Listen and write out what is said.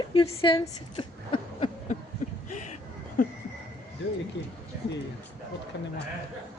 І в 70. Диви, які ці фотка нема.